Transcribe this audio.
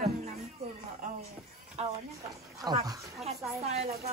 น้ำคือเอาเนี่ยก็ เอา ผักใส่แล้วก็